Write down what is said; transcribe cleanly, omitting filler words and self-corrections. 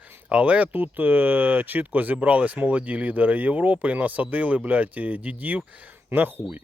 Але тут чітко зібрались молоді лідери Європи і насадили, блядь, дідів на хуй.